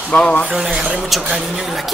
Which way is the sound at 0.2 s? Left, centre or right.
Left.